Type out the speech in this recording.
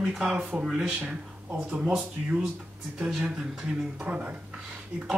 Chemical formulation of the most used detergent and cleaning product. It